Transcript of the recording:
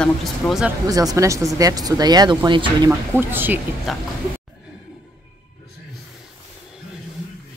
Gledamo kroz prozor, uzeli smo nešto za dječicu da jedu, ponijet ćemo njima kući i tako.